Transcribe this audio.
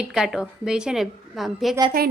કાંટો બે છે ને આમ ભેગા થાય.